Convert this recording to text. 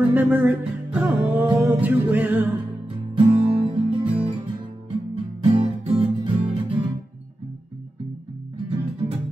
Remember it all too well.